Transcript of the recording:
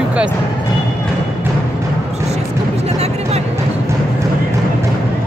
Piłka jest. Musisz się skupić na nagrywaniu.